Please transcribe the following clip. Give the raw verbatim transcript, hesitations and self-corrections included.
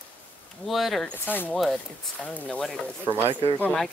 wood, or it's not even wood. It's, I don't even know what it is. Formica or Formica.